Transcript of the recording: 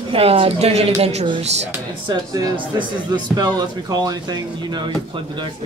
Dungeon Adventurers. And set this. This is the spell that lets me call anything. You know, you've played the deck.